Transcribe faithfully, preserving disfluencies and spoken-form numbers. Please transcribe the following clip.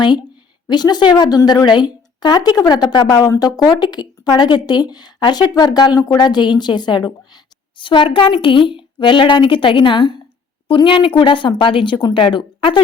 విష్ణుసేవా దుందరుడై కార్తీక వ్రత ప్రభావంతో కోటికి పడగెత్తి అరిషడ్ వర్గాలను కూడా జయించేశాడు. స్వర్గానికి వెళ్ళడానికి తగిన పుణ్యాన్ని కూడా సంపాదించుకుంటాడు. అతడు.